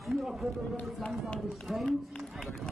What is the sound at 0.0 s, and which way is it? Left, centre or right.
Run, centre.